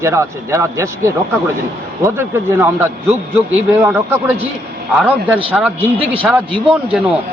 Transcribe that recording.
যারা আছে, যারা দেশকে রক্ষা করেছেন, ওদেরকে যেন আমরা যুগ যুগ এইভাবে রক্ষা করেছি, আরব দেন সারা জিন্দেগি সারা জীবন যেন।